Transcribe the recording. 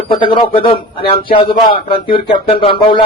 पतंगराव कदम आणि आमचे आजोबा क्रांतीवीर कॅप्टन रामभाऊ.